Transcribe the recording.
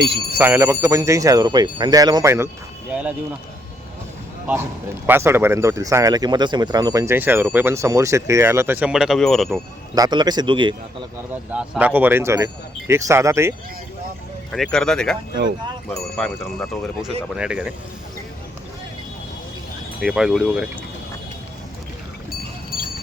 सांगायला फक्त 85,000 रुपये आणि द्यायला मग फायनल? द्यायला देऊ ना 65 पर्यंत. 65पर्यंत होतील. सांगायला किंमत असेल मित्रांनो 85,000 रुपये, पण समोर शेतकरी आला तर 100% व्यवहार होतो. दाताला कसे दोघे? दाताला करदा 10. दाखव बरं यांचवाले. एक सहा दात आहे आणि एक करदात आहे का? हो. बरोबर. पहा मित्रांनो, दात वगैरे पाहू शकता आपण या ठिकाणी. हे पाय जोडी वगैरे.